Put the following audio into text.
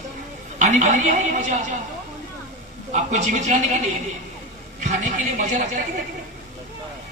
अनिवार्य है मजा आपको जीवित रहने के लिए, खाने के लिए मजा लगता है कि नहीं?